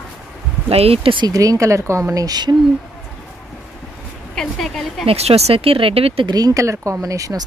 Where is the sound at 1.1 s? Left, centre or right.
Right.